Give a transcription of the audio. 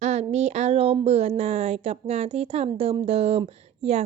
อาจมีอารมณ์เบื่อหน่ายกับงานที่ทำเดิมๆ อยาก